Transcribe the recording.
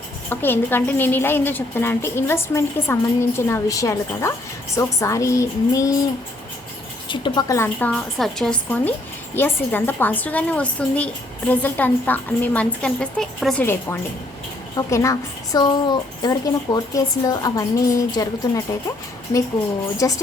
Okay, ఎందుకంటే నేను ఇలా ఎందుకు చెప్తున్నా అంటే ఇన్వెస్ట్మెంట్కి సంబంధించిన విషయాలు కదా. సో ఒకసారి మీ చుట్టుపక్కల అంతా సెర్చ్ చేసుకొని, ఎస్ ఇదంతా పాజిటివ్గానే వస్తుంది రిజల్ట్ అంతా అని మీ మనసు కనిపిస్తే ప్రొసీడ్ అయిపోండి. ఓకేనా? సో ఎవరికైనా కోర్టు కేసులు అవన్నీ జరుగుతున్నట్టయితే మీకు జస్టిస్.